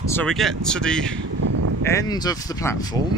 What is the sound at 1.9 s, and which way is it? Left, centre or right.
Speech, centre.